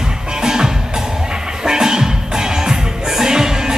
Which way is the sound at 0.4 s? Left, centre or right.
Centre.